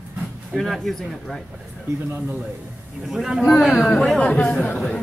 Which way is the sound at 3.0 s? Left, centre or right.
Centre.